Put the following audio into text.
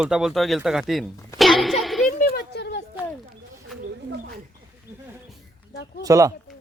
बोलता बोलता गेलता घाटीन. छत्रीन बी मच्छर बसतात. चला.